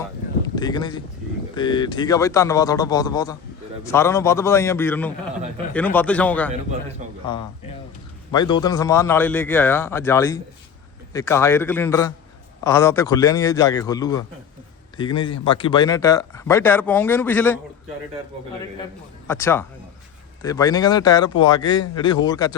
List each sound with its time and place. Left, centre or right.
0.4 s a man's voice: centre
7.0 s a sound: centre
8.3 s speech: centre
19.3 s speech: centre